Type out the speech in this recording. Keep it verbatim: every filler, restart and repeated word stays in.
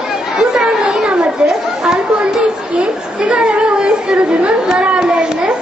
Bu derneğin amacı alkollü içki, sigara ve uyuşturucunun zararlarını.